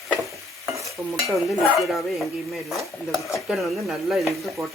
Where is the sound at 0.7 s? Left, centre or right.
Right.